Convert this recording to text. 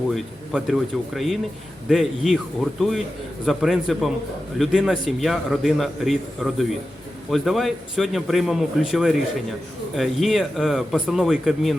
Патріотів України, де їх гуртують за принципом людина, сім'я, родина, рід, родовід. Ось давай сьогодні приймемо ключове рішення. Є постановою Кабміну.